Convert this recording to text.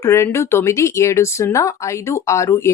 2970567.